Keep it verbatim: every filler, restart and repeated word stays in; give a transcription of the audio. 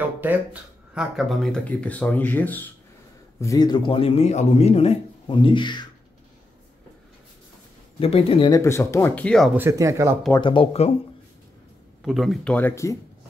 É o teto, acabamento aqui, pessoal, em gesso, vidro com alumínio, né? O nicho. Deu pra entender, né, pessoal? Então aqui, ó, você tem aquela porta balcão pro dormitório aqui.